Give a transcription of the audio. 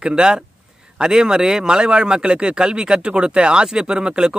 இருக்கின்றார். அதே மாதிரி மலைவாழ் மக்களுக்கு கல்வி கற்றுக் கொடுத்த ஆசிரியர் பெருமக்களுக்கும்.